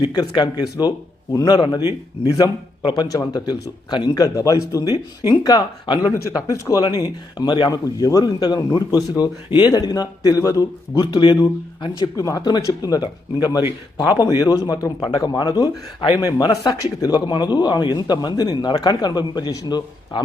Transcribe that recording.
Liquor scam కేసులో ఉన్నారు అన్నది నిజం, ప్రపంచం అంతా తెలుసు. కానీ ఇంకా దబాయిస్తుంది. ఇంకా అందులో నుంచి తప్పించుకోవాలని మరి ఆమెకు ఎవరు ఇంతగానో నూరిపోసిరో, ఏది అడిగినా తెలియదు, గుర్తులేదు అని చెప్పి మాత్రమే చెప్తుందట. ఇంకా మరి పాపం ఏ రోజు మాత్రం పండగ మానదు, ఆమె మనస్సాక్షికి తెలియక మానదు. ఆమె ఎంతమందిని నరకానికి అనుభవింపజేసిందో.